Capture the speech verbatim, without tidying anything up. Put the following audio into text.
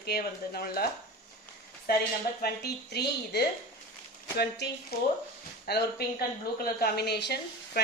வந்து நல்லா. Sorry number twenty three இது. டுவெண்ட்டி ஃபோர் நல்ல ஒரு pink and blue colour combination.